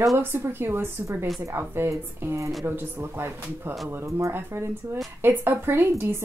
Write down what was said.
It'll look super cute with super basic outfits, and it'll just look like you put a little more effort into it. It's a pretty decent